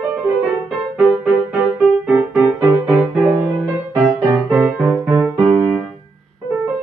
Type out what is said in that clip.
(no speech)